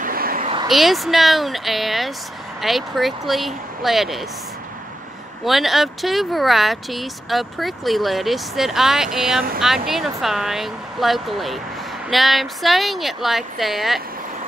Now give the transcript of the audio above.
Is known as a prickly lettuce. One of two varieties of prickly lettuce that I am identifying locally. Now I'm saying it like that.